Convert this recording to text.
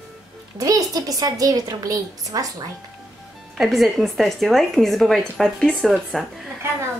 259 рублей. С вас лайк. Обязательно ставьте лайк, не забывайте подписываться на канал.